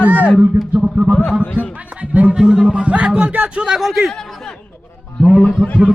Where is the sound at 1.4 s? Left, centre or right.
Left.